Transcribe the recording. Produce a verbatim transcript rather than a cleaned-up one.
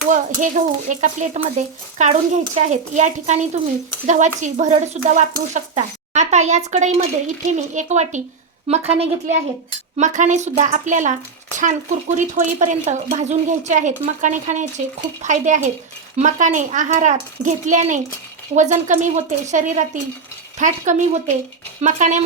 व हे गहू एका प्लेटमध्ये काढून घ्यायचे आहेत. या ठिकाणी तुम्ही गव्हाची भरडसुद्धा वापरू शकता. आता याच कढईमध्ये इथे मी एक वाटी मखाणे घेतले आहेत. मखाणे सुद्धा आपल्याला छान कुरकुरीत होईपर्यंत भाजून घ्यायचे आहेत. मखाणे खाण्याचे खूप फायदे आहेत. मखाणे आहारात घेतल्याने वजन कमी होते, शरीरातील फॅट कमी होते. मखाण्या.